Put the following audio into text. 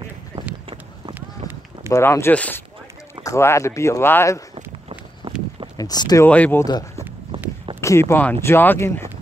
But I'm just glad to be alive and still able to keep on jogging.